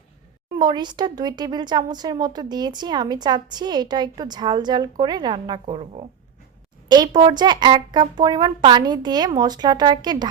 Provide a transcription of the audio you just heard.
মরিচটা 2 টেবিল চামচের মতো দিয়েছি। আমি চাচ্ছি এটা একটু ঝাল ঝাল করে রান্না করব। এই পর্যায়ে 1 কাপ পরিমাণ পানি দিয়ে মশলাটাকে।